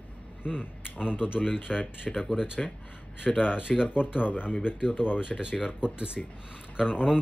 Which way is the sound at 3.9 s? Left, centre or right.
Left.